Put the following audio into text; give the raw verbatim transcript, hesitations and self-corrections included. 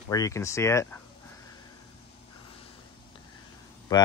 where you can see it. But